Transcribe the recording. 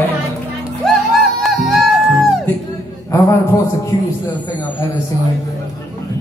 A round of applause, the cutest little thing I've ever seen.